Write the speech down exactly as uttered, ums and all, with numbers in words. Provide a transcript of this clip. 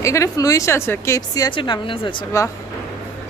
এখানে ফ্লুইস আছে, কেএফসি আছে, ডমিনোজ আছে। বাহ।